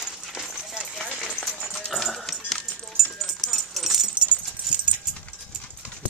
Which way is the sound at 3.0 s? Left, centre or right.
Centre.